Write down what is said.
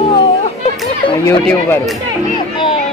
मैं यूट्यूबर हूँ।